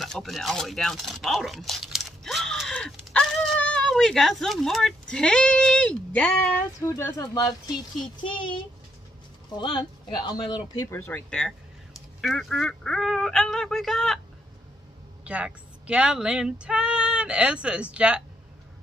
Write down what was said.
Open it all the way down to the bottom. Oh, we got some more tea. Yes, who doesn't love TTT? Hold on, I got all my little papers right there. And look, we got Jack Skellington. It says Jack.